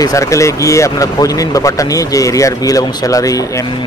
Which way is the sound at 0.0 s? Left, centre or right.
Centre.